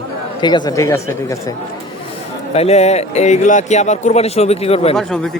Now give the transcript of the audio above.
ঠিক আছে, ঠিক আছে, ঠিক আছে। তাইলে এইগুলা কি আবার কোরবানির সময় বিক্রি করবেন? বিক্রি।